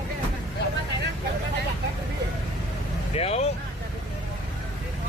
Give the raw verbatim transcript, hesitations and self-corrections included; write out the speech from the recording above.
เดี๋ยว